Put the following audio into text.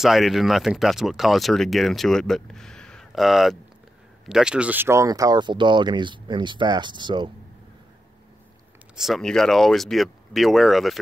Excited, and I think that's what caused her to get into it. But Dexter's a strong and powerful dog, and he's fast, so it's something you got to always be aware of if